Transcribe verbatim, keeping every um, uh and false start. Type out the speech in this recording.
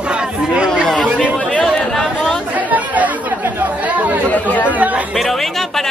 El revoleo de Ramos. Pero vengan para